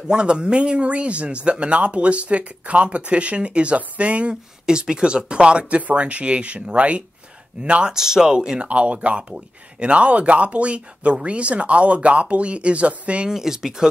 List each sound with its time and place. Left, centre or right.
0.1 s speech: right
4.6 s speech: right
5.8 s speech: right
7.9 s speech: centre
8.6 s speech: right
13.3 s speech: centre